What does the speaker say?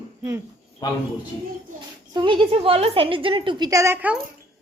পালন করছি। তুমি কিছু বলো, স্যান্ডির জন্য টুপিটা দেখাও।